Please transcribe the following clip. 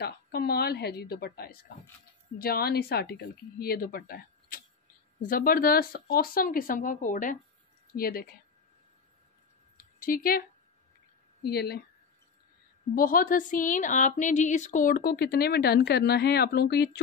कमाल है जी दुपट्टा इसका, जान इस आर्टिकल की। ये दुपट्टा है, ज़बरदस्त औसम किस्म का कोड है, ये देखें, ठीक है, ये लें, बहुत हसीन। आपने जी इस कोड को कितने में डन करना है, आप लोगों को ये।